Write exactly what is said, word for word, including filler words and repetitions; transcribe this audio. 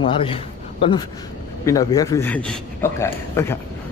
Mari. Kan pindah B R V lagi. Oke. Enggak.